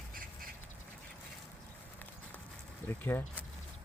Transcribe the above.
이렇게.